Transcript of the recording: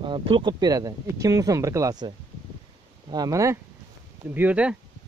Pul qilib beradi. 2000 so'm bir kilosi. Mana bu yerda.